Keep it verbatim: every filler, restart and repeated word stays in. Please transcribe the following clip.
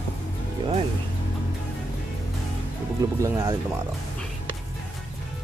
Yun. Lubog-lubog lang natin ito mga to.